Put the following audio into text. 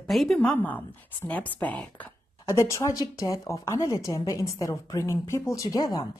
Baby mama snaps back. The tragic death of Anele Tembe, instead of bringing people together,